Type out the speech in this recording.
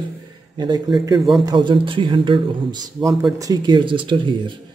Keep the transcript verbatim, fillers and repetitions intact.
And I connected one thousand three hundred ohms, one point three K resistor here.